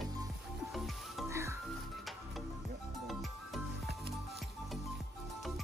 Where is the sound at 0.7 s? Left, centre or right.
Centre.